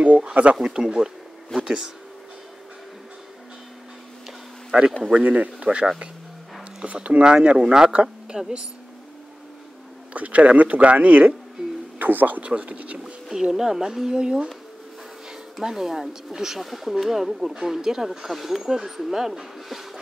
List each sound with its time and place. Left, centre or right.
0.0 s speech: right
0.6 s speech: centre
4.7 s speech: right
5.1 s speech: right; by 8.6 s centre
10.1 s speech: right
12.0 s speech: right
12.4 s speech: right
13.0 s speech: centre
15.6 s speech: centre